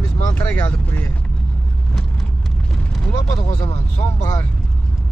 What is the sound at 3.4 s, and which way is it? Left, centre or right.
Speech, left.